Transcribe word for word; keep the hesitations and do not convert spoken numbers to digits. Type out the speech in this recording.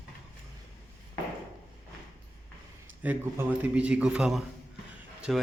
એક ગુફામાંથી બીજી ગુફામાં જવાય.